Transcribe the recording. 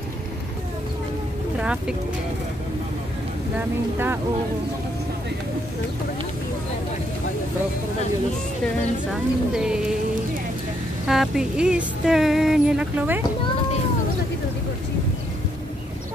Traffic. Daming tao. Eastern Sunday. Happy Eastern! Yala, Chloe?